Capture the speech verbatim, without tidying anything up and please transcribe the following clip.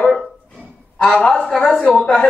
आगाज कहां से होता है?